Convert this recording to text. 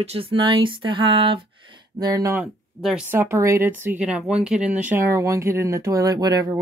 Which is nice to have. They're separated, so you can have one kid in the shower, one kid in the toilet, whatever.